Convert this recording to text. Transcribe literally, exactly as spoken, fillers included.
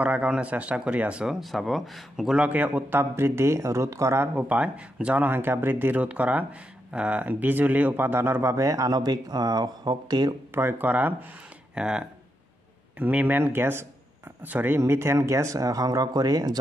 কৰাৰ কাৰণে চেষ্টা কৰি আছোঁ। চাব, গোলকীয় উত্তাপ বৃদ্ধি ৰোধ কৰাৰ উপায়: জনসংখ্যা বৃদ্ধি ৰোধ কৰা, বিজুলী উৎপাদনৰ বাবে আণৱিক শক্তিৰ প্ৰয়োগ কৰা, মিমেন গেছ চৰি মিথেন গেছ সংগ্ৰহ কৰি।